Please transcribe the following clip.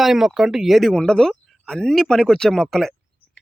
మొక్క అంటూ ఏది ఉండదు, అన్నీ పనికొచ్చే మొక్కలే.